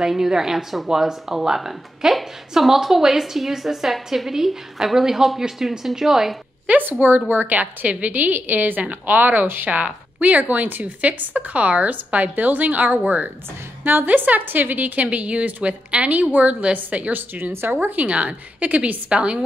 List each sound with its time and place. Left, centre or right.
0.0 s a woman's voice: centre
6.8 s a woman's voice: right
13.8 s a woman's voice: right
15.0 s a woman's voice: right
16.3 s speech: right
16.7 s a woman's voice: right
17.1 s speech: right
18.0 s a woman's voice: right